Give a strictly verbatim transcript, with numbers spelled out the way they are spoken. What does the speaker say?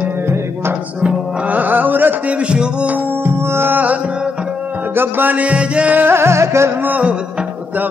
ورتب شؤون قبل يجيك الموت.